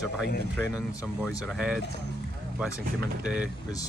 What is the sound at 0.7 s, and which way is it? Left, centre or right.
Speech, centre.